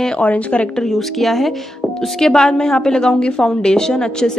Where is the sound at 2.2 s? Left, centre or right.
Centre.